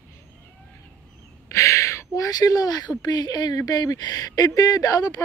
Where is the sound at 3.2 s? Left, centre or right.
Left.